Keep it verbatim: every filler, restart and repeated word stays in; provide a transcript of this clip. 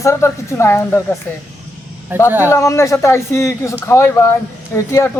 এছাড়া তো আর কিছু নাই আমাদের কাছে। বাদ দিলাম, আপনার সাথে আইছি, কিছু খাওয়াইবান টিয়া।